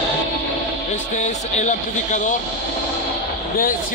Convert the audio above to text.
Este es el amplificador de